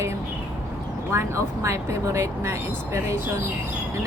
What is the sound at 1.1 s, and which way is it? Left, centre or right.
Speech, right.